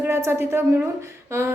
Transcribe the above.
सगळ्याचा तिथं मिळून.